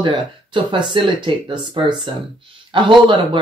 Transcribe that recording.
To facilitate this person. A whole lot of